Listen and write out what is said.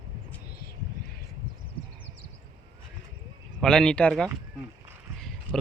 வலை நீட்டாக இருக்கா? ஒரு.